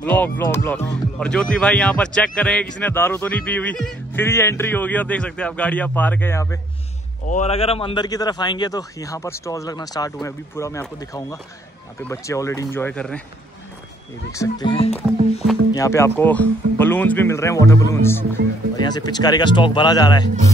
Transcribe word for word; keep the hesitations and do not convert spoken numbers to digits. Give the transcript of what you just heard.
Vlog vlog vlog. और ज्योति भाई यहाँ पर चेक करेंगे किसी ने दारू तो नहीं पी हुई, फिर ये एंट्री होगी। और देख सकते हैं आप गाड़ियाँ पार्क है यहाँ पे। और अगर हम अंदर की तरफ आएंगे तो यहाँ पर स्टॉल्स लगना स्टार्ट हुए हैं, अभी पूरा मैं आपको दिखाऊंगा। यहाँ पे बच्चे ऑलरेडी इंजॉय कर रहे हैं, ये देख सकते हैं। यहाँ पे आपको बलून्स भी मिल रहे हैं, वाटर बलून्स। और यहाँ से पिचकारी का स्टॉक भरा जा रहा है।